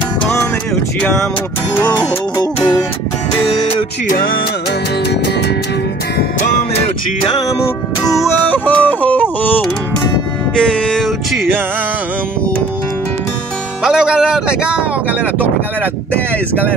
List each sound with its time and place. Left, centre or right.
1.8 s music: left
8.0 s music: left
8.5 s music: left
10.5 s a sound: centre
13.8 s speech: centre